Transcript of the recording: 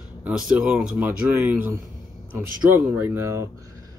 And I still hold on to my dreams. I'm struggling right now.